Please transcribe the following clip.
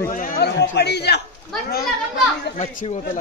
मच्छी।